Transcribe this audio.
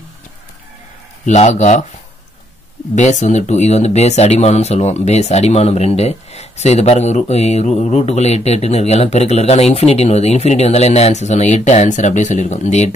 Lock of base வந்து 2, இது வந்து பேஸ் அடிமானம்னு சொல்லுவோம், பேஸ் அடிமானம் 2. ஸோ இது பாருங்க, ரூட்டுக்குள்ளே 8 8ன்னு இருக்கு, எல்லாம் பெருக்கல் இருக்கு. ஆனால் இன்ஃபினிட்டின்னு வருது. இன்ஃபினிட்டி வந்தாலும் என்ன ஆன்சர் சொன்னால் 8 ஆன்சர் அப்படியே சொல்லியிருக்கோம். இந்த 8.